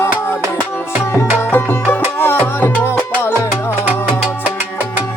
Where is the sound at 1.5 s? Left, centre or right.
Left.